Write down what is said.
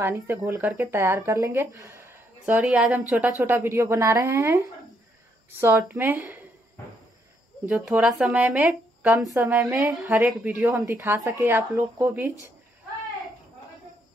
पानी से घोल करके तैयार कर लेंगे। सॉरी, आज हम छोटा छोटा वीडियो बना रहे हैं शॉर्ट में, जो थोड़ा समय में, कम समय में हर एक वीडियो हम दिखा सके आप लोग को बीच।